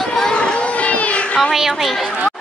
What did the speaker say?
Okay.